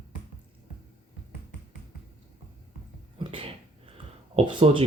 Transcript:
이렇게 없어지고.